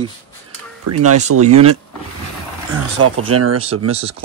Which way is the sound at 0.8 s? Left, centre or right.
Right.